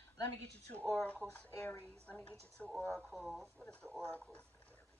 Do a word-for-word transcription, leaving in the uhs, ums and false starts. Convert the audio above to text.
Let me get you two oracles, Aries. Let me get you two oracles. What is the oracles for Aries?